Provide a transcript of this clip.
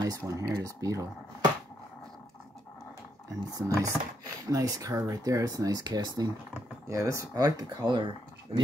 Nice one here, this Beetle. And it's a nice, nice car right there. It's a nice casting. Yeah, this, I like the color.